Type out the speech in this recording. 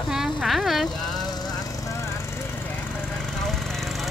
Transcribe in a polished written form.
Hả ơi?